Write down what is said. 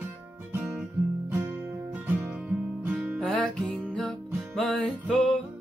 Packing up my thoughts.